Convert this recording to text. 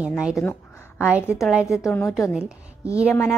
എന്നായിരുന്നു. 1991 ഈരമന